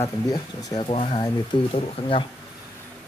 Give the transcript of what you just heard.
Tấm đĩa, chúng sẽ có 24 tốc độ khác nhau.